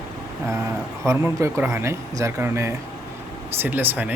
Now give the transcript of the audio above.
Hormone প্রয়োগ করা হয় নাই, যার কারণে সিডলেস হয় নাই।